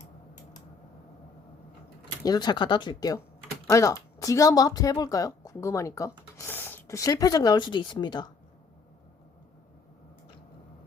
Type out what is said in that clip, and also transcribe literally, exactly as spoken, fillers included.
얘도 잘 갖다 줄게요. 아니다. 지금 한번 합체해볼까요? 궁금하니까. 좀 실패작 나올 수도 있습니다.